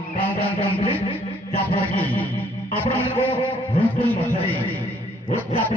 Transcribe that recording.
Countdown complete, ଯାହାଫଳରେ କି ଆପଣମାନଙ୍କ ହୁଲତୁଲ ମଧ୍ୟରେ।